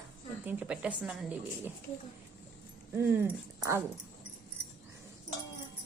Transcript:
దీంట్లో పెట్టేస్తున్నానండి ఇవి. ఆగు.